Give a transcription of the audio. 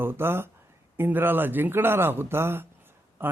होता, इंद्राला जिंकणारा होता.